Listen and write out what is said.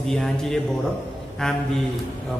The anterior border and the